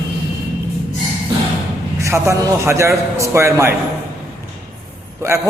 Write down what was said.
57,000 square mile. তো এখন।